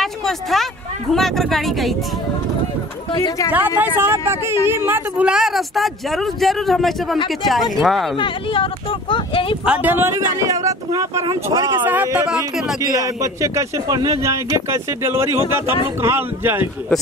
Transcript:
5 कोस था, घुमा कर गाड़ी गई थी। जात है साहब, बाकी ये मत भुलाए, रास्ता जरूर जरूर हमें से बन के चाहिए। हाँ। वाली औरतों को यही और डिलीवरी वाली औरत वहाँ पर हम छोड़ के साहब तब आपके लगे। बच्चे कैसे पढ़ने जाएंगे, कैसे डिलीवरी होगा तो हम लोग कहाँ जाएंगे?